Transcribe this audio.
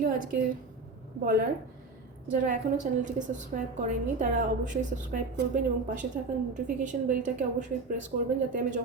আজকে বলার। যারা এখনও চ্যানেলটিকে সাবস্ক্রাইব করেননি, তারা অবশ্যই সাবস্ক্রাইব করবেন এবং পাশে থাকা নোটিফিকেশান বেলটাকে অবশ্যই প্রেস করবেন, যাতে আমি যখন